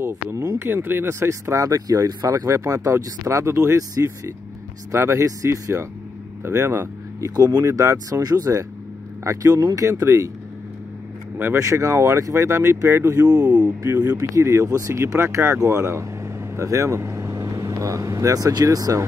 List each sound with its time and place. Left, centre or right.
0.8 s speech: right
2.6 s speech: right
5.2 s speech: right
7.3 s speech: right
9.2 s speech: right
10.0 s speech: right
11.3 s speech: right
11.6 s speech: right
13.4 s speech: right
13.9 s speech: right
14.4 s speech: right